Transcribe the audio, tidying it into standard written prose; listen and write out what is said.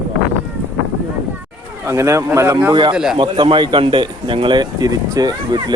അങ്ങനെ മലമ്പുഴ മൊത്തമായി കണ്ട് ഞങ്ങളെ തിരിച്ച് വീട്ടിലേക്ക്.